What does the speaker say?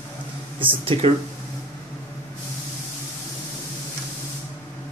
This is a ticker.